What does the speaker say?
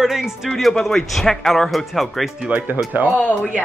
Studio. By the way, check out our hotel. Grace, do you like the hotel? Oh, yeah.